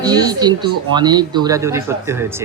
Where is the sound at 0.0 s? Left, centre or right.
Centre.